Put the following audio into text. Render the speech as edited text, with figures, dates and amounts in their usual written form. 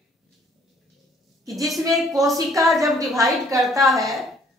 कि जिसमें कोशिका जब डिवाइड करता है।